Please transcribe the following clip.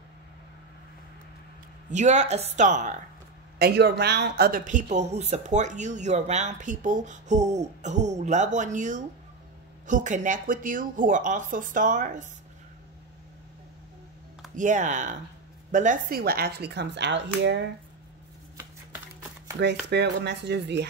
You're a star. And you're around other people who support you. You're around people who love on you, who connect with you, who are also stars. Yeah. But let's see what actually comes out here. Great Spirit, what messages do you